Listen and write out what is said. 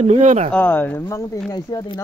Núi hơn à? Mông thì ngày xưa thì nó.